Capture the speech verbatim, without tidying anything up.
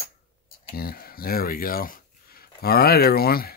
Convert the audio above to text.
Yeah, there we go. All right, everyone.